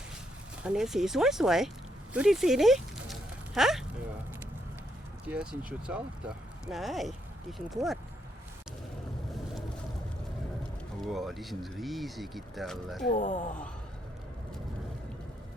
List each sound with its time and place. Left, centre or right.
0.6 s speech: centre
2.1 s a sound: centre
5.2 s speech: centre
11.0 s speech: centre
13.1 s speech: left